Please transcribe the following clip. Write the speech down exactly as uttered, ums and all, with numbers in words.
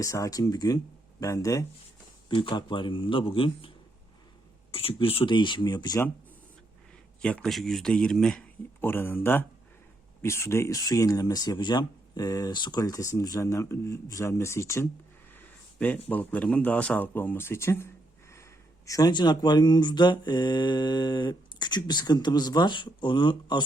Sakin bir gün. Ben de büyük akvaryumumda bugün küçük bir su değişimi yapacağım. Yaklaşık yüzde yirmi oranında bir su, de, su yenilemesi yapacağım. Ee, su kalitesinin düzenle, düzelmesi için ve balıklarımın daha sağlıklı olması için. Şu an için akvaryumumuzda e, küçük bir sıkıntımız var. Onu az